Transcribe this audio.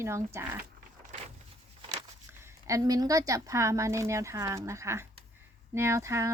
น้องจ๋า แอดมินก็จะพามาในแนวทางนะคะ แนวทาง